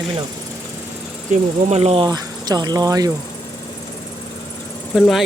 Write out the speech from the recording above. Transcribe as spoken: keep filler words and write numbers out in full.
พี่น้อง ที่หมูก็มารอจอดรออยู่ เพิ่นว่า